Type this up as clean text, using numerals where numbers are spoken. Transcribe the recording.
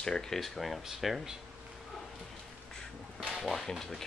Staircase going upstairs. Walk into the